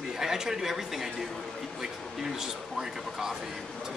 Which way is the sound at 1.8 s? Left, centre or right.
Centre.